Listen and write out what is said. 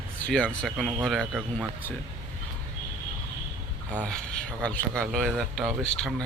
শ্রিয়াংশ এখনো ঘরে একা ঘুমাচ্ছে। সকাল সকাল ওয়েদারটাও বেশ ঠান্ডা।